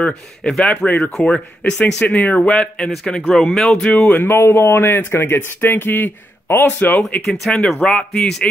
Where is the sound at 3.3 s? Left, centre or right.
Centre.